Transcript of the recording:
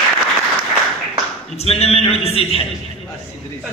نتمنى ما نعود نسيت حد.